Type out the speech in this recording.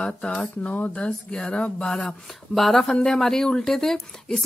7 8 9 10 11 12, 12 फंदे हमारे उल्टे थे। इस।